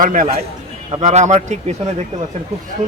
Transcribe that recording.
মেলায়। আপনারা আমার ঠিক পেছনে দেখতে পাচ্ছেন খুব।